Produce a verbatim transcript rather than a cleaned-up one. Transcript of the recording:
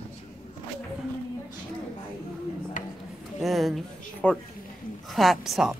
And Fort Clatsop.